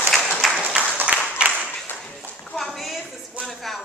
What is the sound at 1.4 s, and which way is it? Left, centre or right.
Clapping, right.